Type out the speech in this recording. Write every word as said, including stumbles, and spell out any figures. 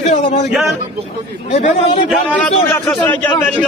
Gel. Gel Anadolu yakasına gel benim.